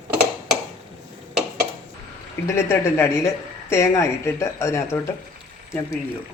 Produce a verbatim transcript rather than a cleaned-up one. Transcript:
ഇഡ്ഡലിത്തട്ടിന്റെ അടിയിൽ തേങ്ങ ഇട്ടിട്ട് അതിനകത്തോട്ട് ഞാൻ പിഴിഞ്ഞ് വെക്കും.